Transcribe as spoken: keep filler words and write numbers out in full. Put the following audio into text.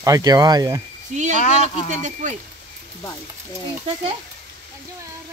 Ay, que vaya. Sí, hay que lo quiten después. Bye. ¿Y usted qué?